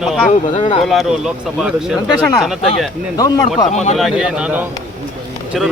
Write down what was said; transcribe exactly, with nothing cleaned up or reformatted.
ಕೋಲಾರ ಲೋಕಸಭಾ ಕ್ಷೇತ್ರದ ಜನತೆಗೆ ಮೊಟ್ಟ ಮೊದಲಾಗಿ ನಾನು ಚಿರ.